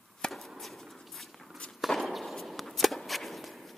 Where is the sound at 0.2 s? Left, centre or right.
Centre.